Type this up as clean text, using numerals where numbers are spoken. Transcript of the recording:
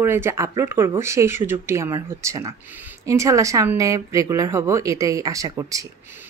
করে যে আপলোড করব সেই সুযোগটি আমার হচ্ছে না। ইনশাল্লাহ সামনে রেগুলার হব, এটাই আশা করছি।